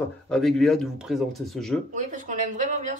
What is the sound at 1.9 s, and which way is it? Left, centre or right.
A woman's voice, right.